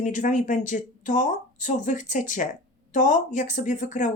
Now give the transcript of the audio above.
Drzwiami będzie to, co wy chcecie. To, jak sobie wykreujecie.